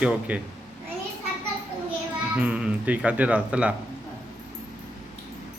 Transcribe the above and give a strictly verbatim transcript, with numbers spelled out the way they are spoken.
Okay. आणि साखर पण घेवा. हम्म, हम्म, ठीक आहे, ते राहा, चला.